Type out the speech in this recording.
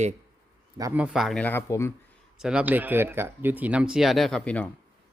ขดับมาฝากนี่แหละครับผมสำหรับเลขเกิดกับอยู่ที่น้ำเชียเด้อครับพี่น้อง